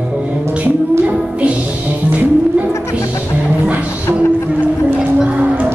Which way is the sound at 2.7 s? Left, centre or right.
Left.